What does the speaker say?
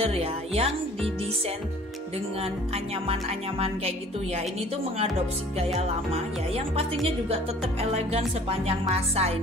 Ya, yang didesain dengan anyaman-anyaman kayak gitu ya. Ini tuh mengadopsi gaya lama ya, yang pastinya juga tetap elegan sepanjang masa.